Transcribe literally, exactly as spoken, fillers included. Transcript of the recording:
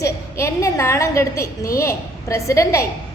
എന്നെ നാണം കെടുത്തി നീയേ പ്രസിഡന്റായി.